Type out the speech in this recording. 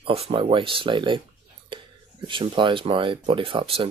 off my waist lately, which implies my body fat percentage.